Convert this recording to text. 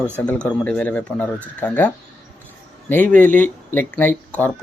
ஒரு central government வேலைவாய்ப்பு அறிவிச்சிருக்காங்க. நெய்வேலி லிக்னைட்.